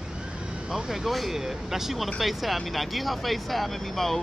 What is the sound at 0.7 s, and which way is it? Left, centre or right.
Speech, centre.